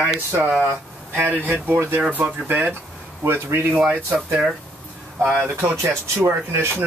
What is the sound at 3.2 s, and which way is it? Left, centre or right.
Speech, right.